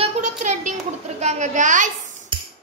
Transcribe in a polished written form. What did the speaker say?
கூட த்ரெட்டிங் கொடுத்துருக்காங்க காய்ஸ்.